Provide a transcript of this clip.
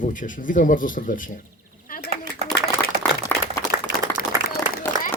Cieszyn. Witam bardzo serdecznie. A będą.